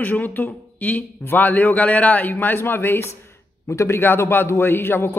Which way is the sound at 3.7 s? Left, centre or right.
Left.